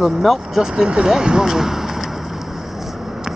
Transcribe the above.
Melt just in today, won't we?